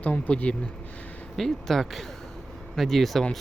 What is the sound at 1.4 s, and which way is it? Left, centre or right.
Speech, centre.